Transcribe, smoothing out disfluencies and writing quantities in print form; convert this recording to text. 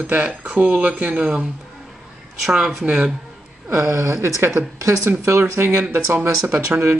With that cool looking Triumph nib. It's got the piston filler thing in it that's all messed up. I turned it